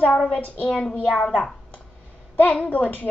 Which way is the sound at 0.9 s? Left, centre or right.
Left.